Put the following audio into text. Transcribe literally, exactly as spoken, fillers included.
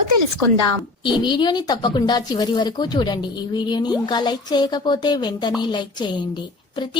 తెలుసుకుందాం. ఈ వీడియోని తప్పకుండా చివరి వరకు చూడండి. ఈ వీడియోని ఇంకా లైక్ చేయకపోతే వెంటనే లైక్ చేయండి. ప్రతి